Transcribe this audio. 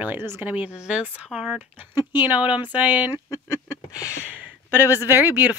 Realize it was going to be this hard. You know what I'm saying? But it was very beautiful.